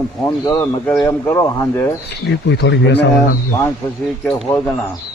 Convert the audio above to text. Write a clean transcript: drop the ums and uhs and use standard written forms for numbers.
Phone કરો, નકર એમ કરો સાંજે સ્લીપ થોડીક તમે 5 પછી કે 100 જણા.